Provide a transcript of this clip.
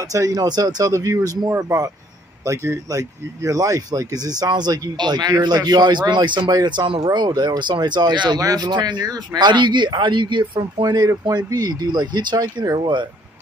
Tell the viewers more about like your life, like, 'cause it sounds like you like you're like you always been like somebody that's on the road or somebody that's always like moving along. 10 years, man. How do you get from point A to point B? Do you like hitchhiking or what?